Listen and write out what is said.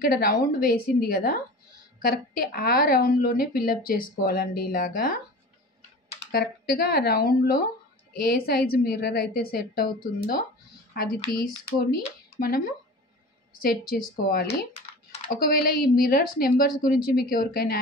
ఇక్కడ రౌండ్ వేసింది కదా, కరెక్ట్ ఆ రౌండ్లోనే ఫిల్అప్ చేసుకోవాలండి. ఇలాగా కరెక్ట్గా ఆ రౌండ్లో ఏ సైజు మిర్రర్ అయితే సెట్ అవుతుందో అది తీసుకొని మనము సెట్ చేసుకోవాలి. ఒకవేళ ఈ మిర్రర్స్ నెంబర్స్ గురించి మీకు ఎవరికైనా